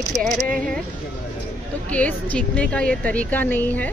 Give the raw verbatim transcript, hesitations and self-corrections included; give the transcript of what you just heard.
कह रहे हैं तो केस जीतने का ये तरीका नहीं है।